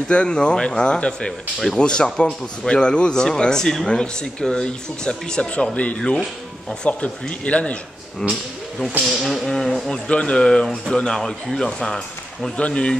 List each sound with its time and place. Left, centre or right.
0.1 s a man's voice: centre
8.2 s a man's voice: centre
9.0 s a man's voice: centre
10.0 s a man's voice: left
12.5 s speech: left